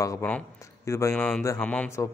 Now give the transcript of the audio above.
பார்க்க போகிறோம். இது பார்த்திங்கன்னா வந்து ஹமாம் சோப்.